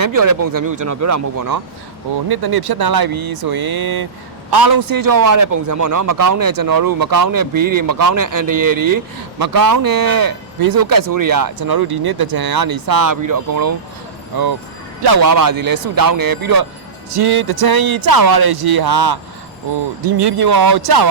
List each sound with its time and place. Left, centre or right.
0.0 s a man's voice: right
15.0 s a man's voice: right